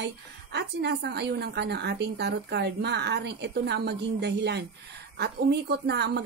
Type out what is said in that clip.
At sinasang-ayunan ka ng ating tarot card, maaaring ito na ang maging dahilan at umikot na ang